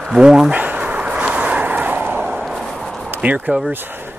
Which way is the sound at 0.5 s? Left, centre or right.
Right.